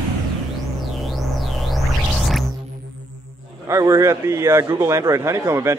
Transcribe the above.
All right, we're here at the Google Android Honeycomb event.